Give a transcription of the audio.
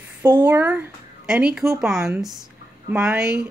For any coupons, my